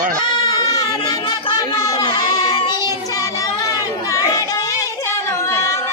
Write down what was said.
ನನ್ನ ಕಮರ ನೀ ಚಲುವಂಗಾಡಿ ಚಲುವ.